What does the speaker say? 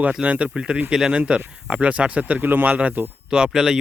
घातल्यानंतर, फिल्टरिंग केल्यानंतर आपल्याला 60-70 किलो माल राहतो, तो आपल्याला.